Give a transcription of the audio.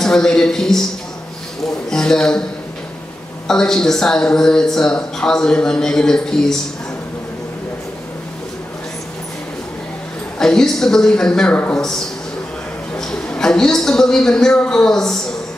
Related piece, and I'll let you decide whether it's a positive or negative piece. I used to believe in miracles. I used to believe in miracles.